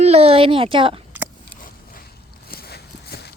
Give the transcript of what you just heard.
เลยเนี่ยเจ้า